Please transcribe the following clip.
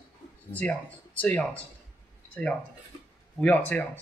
这样子，这样子，这样子，不要这样子。